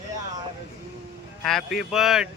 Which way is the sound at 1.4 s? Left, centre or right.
Centre.